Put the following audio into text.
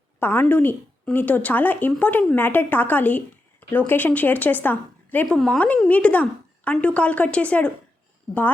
పాండుని. నీతో చాలా important matter టాకాలి, location share చేస్తా, రేపు మార్నింగ్ మీటుదాం అంటూ కాల్ కట్ చేశాడు.